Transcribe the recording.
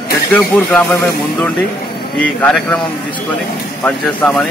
జగదేవ్పూర్ గ్రామమే ముందుండి ఈ కార్యక్రమం తీసుకొని పనిచేస్తామని.